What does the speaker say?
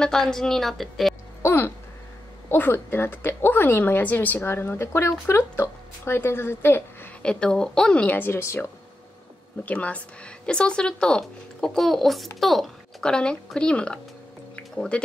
な感じになってて、オン、オフってなってて、オフに今矢印があるので、これをくるっと回転させて、オンに矢印を向けます。で、そうすると、ここを押すと、ここからね、クリームがこう出て